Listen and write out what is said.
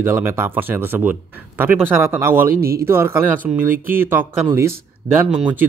Dalam metaverse-nya tersebut. Tapi persyaratan awal ini itu kalian harus memiliki token list dan mengunci.